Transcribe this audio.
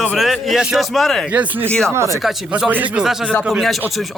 Dobry, i jest też Marek. Jest Chwila, poczekajcie, widzowie. Powinniśmy zacząć od Zapomniałeś o czymś.